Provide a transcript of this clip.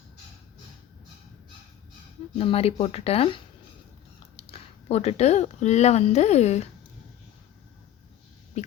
இந்த மாதிரி போட்டுட்டேன். போட்டுட்டு உள்ளே வந்து இப்படி.